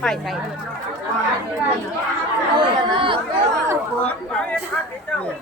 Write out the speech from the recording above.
ไป